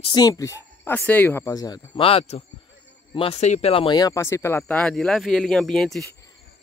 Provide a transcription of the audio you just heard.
Simples. Passeio, rapaziada. Mato. Passeio pela manhã, passeio pela tarde. Leve ele em ambientes.